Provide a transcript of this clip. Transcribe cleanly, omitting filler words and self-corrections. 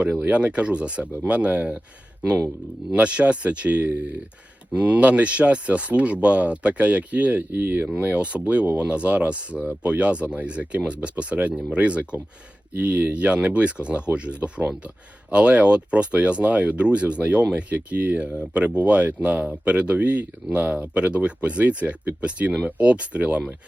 Я не кажу за себе. В мене, ну, на щастя чи на нещастя, служба така, як є, і не особливо вона зараз пов'язана із якимось безпосереднім ризиком. І я не близько знаходжусь до фронту. Але от просто я знаю друзів, знайомих, які перебувають на передовій, на передових позиціях під постійними обстрілами.